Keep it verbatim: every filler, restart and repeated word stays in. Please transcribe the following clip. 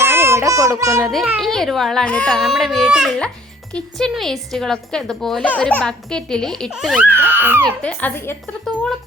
ഞാനിവിടെ കൊടുക്കുന്നത് ഈ ഒരു വളമാണ് കേട്ടോ. നമ്മുടെ വീട്ടിലുള്ള കിച്ചൺ വേസ്റ്റുകളൊക്കെ ഇതുപോലെ ഒരു ബക്കറ്റിൽ ഇട്ട് വെക്കുക. എന്നിട്ട് അത് എത്രത്തോളം